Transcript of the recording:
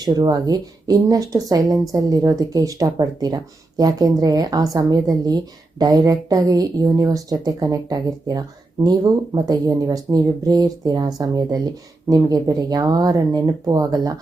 ಶುರುವಾಗಿ ಇನ್ನಷ್ಟು ಸೈಲೆನ್ಸಲ್ಲಿರೋದಕ್ಕೆ ಇಷ್ಟಪಡ್ತೀರಾ. ಯಾಕೆಂದರೆ ಆ ಸಮಯದಲ್ಲಿ ಡೈರೆಕ್ಟಾಗಿ ಯೂನಿವರ್ಸ್ ಜೊತೆ ಕನೆಕ್ಟ್ ಆಗಿರ್ತೀರ. ನೀವು ಮತ್ತು ಯೂನಿವರ್ಸ್ ನೀವಿಬ್ಬರೇ ಇರ್ತೀರ ಆ ಸಮಯದಲ್ಲಿ. ನಿಮಗೆ ಬೇರೆ ಯಾರ ನೆನಪು ಆಗಲ್ಲ.